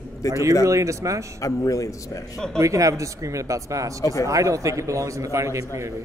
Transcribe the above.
Are you really into Smash? I'm really into Smash. We can have a disagreement about Smash, because I don't think it belongs in the fighting game community.